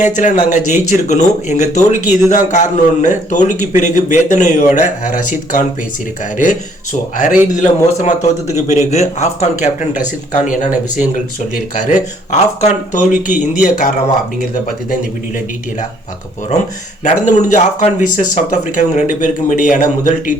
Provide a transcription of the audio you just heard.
மேட்ச்சில் நாங்கள் ஜெயிச்சிருக்கணும், எங்கள் தோல்விக்கு இதுதான் காரணம்னு தோல்விக்கு பிறகு வேதனையோட ரஷீத் கான் பேசியிருக்காரு. ஸோ அரையிறுதியில் மோசமாக தோத்ததுக்கு பிறகு ஆப்கான் கேப்டன் ரஷீத் கான் என்னென்ன விஷயங்கள் சொல்லியிருக்காரு, ஆப்கான் தோல்விக்கு இந்திய காரணமா அப்படிங்கிறத பற்றி தான் இந்த வீடியோவில் டீட்டெயிலாக பார்க்க போகிறோம். நடந்து முடிஞ்ச ஆப்கான் விசஸ் சவுத் ஆஃப்ரிக்கா இவங்க ரெண்டு பேருக்கும் இடையான முதல் டி.